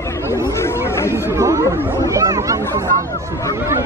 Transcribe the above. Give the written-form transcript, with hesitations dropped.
Is het mogelijk, hè, dat er dan nog even in de auto zitten.